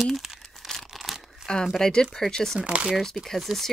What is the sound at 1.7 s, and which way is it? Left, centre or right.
Speech, centre.